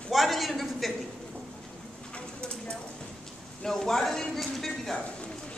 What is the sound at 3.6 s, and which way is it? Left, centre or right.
Speech, centre.